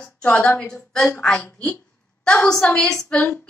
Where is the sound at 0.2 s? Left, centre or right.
Left.